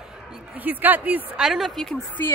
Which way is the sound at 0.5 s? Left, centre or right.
Right.